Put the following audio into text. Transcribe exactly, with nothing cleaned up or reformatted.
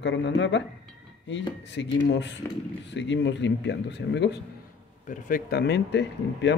Una nueva y seguimos, seguimos limpiando, ¿sí, amigos? Perfectamente limpiamos.